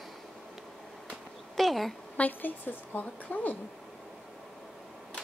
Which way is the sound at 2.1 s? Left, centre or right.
Left.